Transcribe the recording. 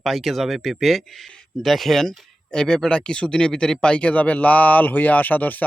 পাইকে যাবে পেঁপে। দেখেন এই পেঁপেটা কিছুদিনের ভিতরে পাইকে যাবে, লাল হইয়া আসা ধরছে।